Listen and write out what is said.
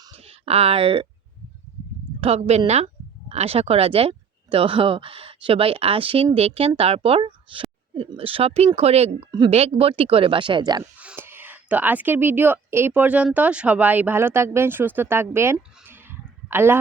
আর ঠকবেন না আশা করা যায়। তো সবাই আসেন, দেখেন, তারপর শপিং করে ব্যাগ ভর্তি করে বাসায় যান। তো আজকের ভিডিও এই পর্যন্ত। সবাই ভালো থাকবেন, সুস্থ থাকবেন। আল্লাহ।